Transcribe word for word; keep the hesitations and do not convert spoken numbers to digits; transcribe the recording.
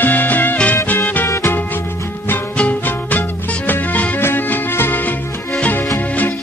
(no speech)